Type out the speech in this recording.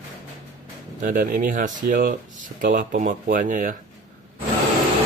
Nah, dan ini hasil setelah pemakuannya ya.